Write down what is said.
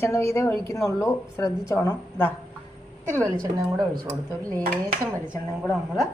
വെളിച്ചെണ്ണ വീതം ഒഴിക്കുന്നുള്ളൂ, ശ്രദ്ധിച്ചോണം. ഇതാ ഇത്തിരി വെളിച്ചെണ്ണയും കൂടെ ഒഴിച്ചു കൊടുത്തു. ഒരു ലേശം വെളിച്ചെണ്ണയും കൂടെ നമ്മൾ.